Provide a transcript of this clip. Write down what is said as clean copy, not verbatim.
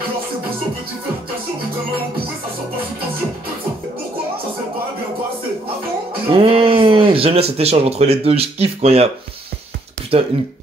J'aime bien cet échange entre les deux, je kiffe quand il y a putain une.